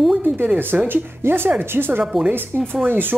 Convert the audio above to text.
Muito interessante, e esse artista japonês influenciou